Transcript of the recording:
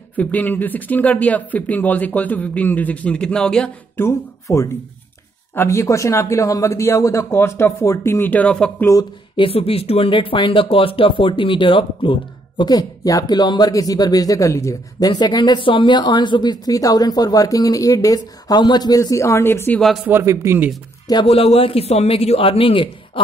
15 into 16 कर दिया, 15 balls equal to 15 into 16 कितना हो गया 240। अब ये क्वेश्चन आपके लिए होमवर्क दिया हुआ, the cost of 40 metre of a cloth is ₹200, find the cost of 40 metre of cloth. Okay, ये आपके लिए होमवर्क इसी पर बेस्ड कर लीजिएगा। Then second है Saumya earns ₹3000 for working in 8 days, how much will she earn if she works for 15 days. क्या बोला हुआ है कि सौम्या की जो अर्निंग है